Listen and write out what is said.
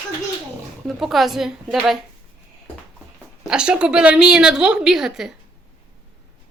Побігає. Ну показуй, давай. А що, кобила вміє на двох бігати?